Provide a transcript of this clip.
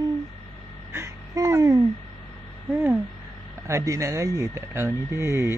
Adik nak raya tak tahun ni, dik?